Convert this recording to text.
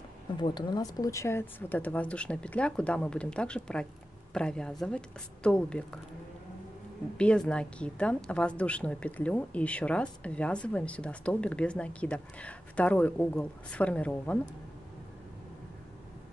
Вот он у нас получается, вот эта воздушная петля, куда мы будем также провязывать столбик без накида, воздушную петлю и еще раз ввязываем сюда столбик без накида. Второй угол сформирован.